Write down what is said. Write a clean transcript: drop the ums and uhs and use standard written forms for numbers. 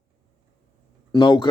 На